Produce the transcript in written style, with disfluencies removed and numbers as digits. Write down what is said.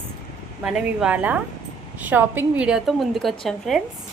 మనం ఇవాళ షాపింగ్ వీడియోతో ముందుకు వచ్చాం ఫ్రెండ్స్.